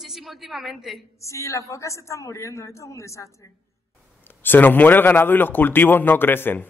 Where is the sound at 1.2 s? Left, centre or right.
Left.